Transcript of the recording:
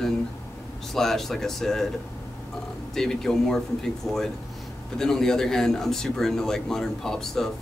Slash, like I said, David Gilmour from Pink Floyd. But then on the other hand, I'm super into like modern pop stuff.